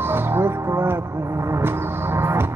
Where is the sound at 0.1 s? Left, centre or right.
Right.